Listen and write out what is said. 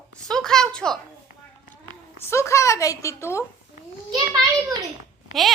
શું ખાવ છો? શું ખાવા ગઈ તી તું? કે પાણીપુરી. હે?